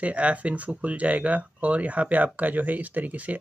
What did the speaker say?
App info खुल जाएगा और यहाँ पे आपका जो है इस तरीके से।